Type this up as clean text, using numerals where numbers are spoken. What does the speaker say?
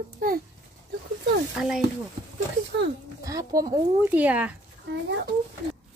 Look at that. อะไรลูก Look at that. ครับผมอุ้ยเดีย Ada.